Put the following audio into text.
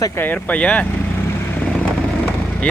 A caer para allá.